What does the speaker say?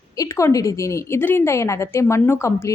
ಇಟ್ಕೊಂಡಿದ್ದೀನಿ. ಇದರಿಂದ ಏನಾಗುತ್ತೆ, ಮಣ್ಣು ಕಂಪ್ಲೀಟ್.